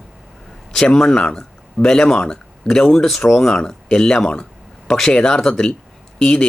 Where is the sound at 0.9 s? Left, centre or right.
Centre.